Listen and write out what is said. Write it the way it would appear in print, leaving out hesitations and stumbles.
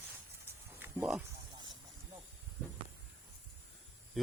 Ba.